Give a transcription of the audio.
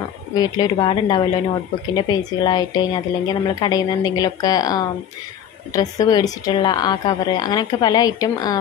വീട്ടിൽ ഒരുപാടുണ്ടാവുമല്ലോ നോട്ട്ബുക്കിന്റെ പേജുകളായിട്ട്, ഇനി അതല്ലെങ്കിൽ നമ്മൾ കടയിൽ നിന്ന് എന്തെങ്കിലുമൊക്കെ ഡ്രസ്സ് മേടിച്ചിട്ടുള്ള ആ കവറ്, അങ്ങനെയൊക്കെ പല ഐറ്റം.